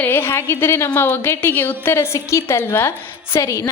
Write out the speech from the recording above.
ಹಾಗಿದ್ರೆ ನಮ್ಮ ಒಗ್ಗಟ್ಟಿಗೆ ಉತ್ತರ ಸಿಕ್ಕಿತಲ್ವಾ? ಸರಿ.